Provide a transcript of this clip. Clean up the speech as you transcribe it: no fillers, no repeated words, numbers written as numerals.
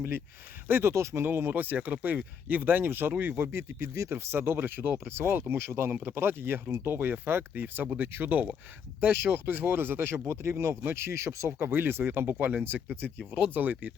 Та й до того ж, в минулому році я кропив і вдень, і в жару, і в обід, і під вітер, все добре, чудово працювало, тому що в даному препараті є ґрунтовий ефект і все буде чудово. Те, що хтось говорить за те, що потрібно вночі, щоб совка вилізла, і там буквально інсектицид в рот залитий, і